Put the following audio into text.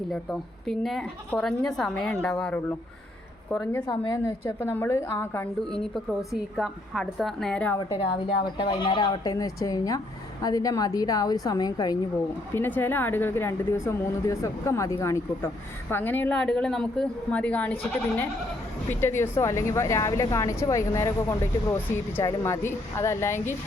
ഇല്ല കേട്ടോ. പിന്നെ കുറഞ്ഞ സമയം ഉണ്ടാവാറുള്ളൂ. കുറഞ്ഞ സമയം എന്ന് വെച്ചാൽ ഇപ്പോൾ നമ്മൾ കണ്ടു, ഇനിയിപ്പോൾ ക്രോസ് ചെയ്യിക്കാം, അടുത്ത നേരം ആവട്ടെ, രാവിലെ ആവട്ടെ, വൈകുന്നേരം ആവട്ടെ എന്ന് വെച്ച് കഴിഞ്ഞാൽ അതിന്റെ മതിയുടെ ആ ഒരു സമയം കഴിഞ്ഞു പോകും. പിന്നെ ചില ആടുകൾക്ക് 2 ദിവസം 3 ദിവസമൊക്കെ മതി കാണിക്കും കേട്ടോ. അപ്പം അങ്ങനെയുള്ള ആടുകളെ നമുക്ക് മതി കാണിച്ചിട്ട് പിന്നെ പിറ്റേ ദിവസമോ അല്ലെങ്കിൽ രാവിലെ കാണിച്ച് വൈകുന്നേരമൊക്കെ കൊണ്ടുപോയിട്ട് ക്രോസ് ചെയ്യിപ്പിച്ചാലും മതി. അതല്ലെങ്കിൽ.